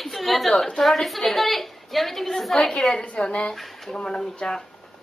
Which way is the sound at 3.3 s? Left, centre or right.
Left.